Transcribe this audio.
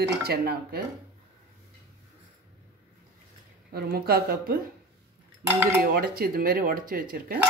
முந்திரி சென்னாவுக்கு ஒரு 3/4 கப்பு முந்திரி உடச்சி இதுமாரி உடச்சி வச்சுருக்கேன்.